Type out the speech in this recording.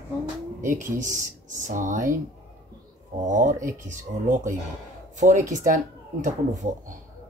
X sin 4x oo loo qaybiyo 4x tan inta ku dhufo.